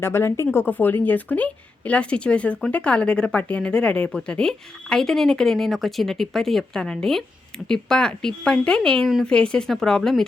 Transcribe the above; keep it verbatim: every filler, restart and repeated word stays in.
Double అంటే ఇంకొక folding చేసుకుని ఇలా స్టిచ్ వేసేసుకుంటే కాళ్ళ దగ్గర పట్టి అనేది రెడీ అయిపోతుంది. అయితే నేను ఇక్కడ నేను ఒక చిన్న టిప్ అయితే చెప్తానండి. టిప్ టిప్ అంటే నేను ఫేస్ చేసిన ప్రాబ్లం.